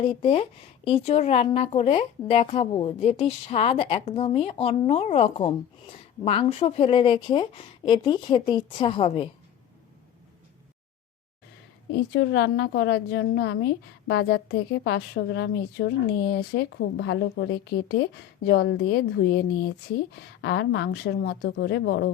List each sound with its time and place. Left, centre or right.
0.0 s speech: left
11.9 s a woman's voice: left